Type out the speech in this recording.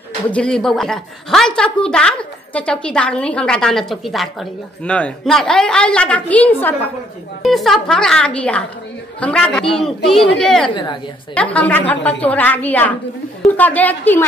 बुझली बौआ है चौकीदार तो चौकीदार नहीं हमरा गाँव में चौकीदार करैया नहीं नहीं। एहि लगा 3 सफर आ गया हमरा, तीन बेर हमरा घर पर चोर आ गया। उनका देखती।